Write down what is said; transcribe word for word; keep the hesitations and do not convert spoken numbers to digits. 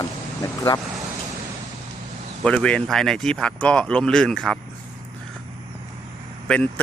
นะครับ บริเวณภายในที่พักก็ร่มรื่นครับ เป็นตึก